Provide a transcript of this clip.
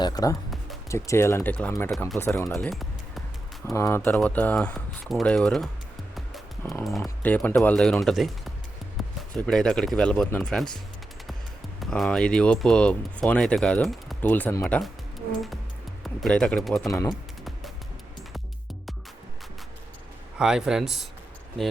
అక్కడ చెక్ చేయాలంటే clamp metre compulsory ఉండాలి. తర్వాత screw driver, tape అంటే వాళ్ళ దగ్గర ఉంటుంది. సో ఇప్పుడైతే అక్కడికి వెళ్ళబోతున్నాను ఫ్రెండ్స్. ఇది ఓపో ఫోన్ అయితే కాదు, టూల్స్ అనమాట. ఇప్పుడైతే అక్కడికి పోతున్నాను. హాయ్ ఫ్రెండ్స్, నేను.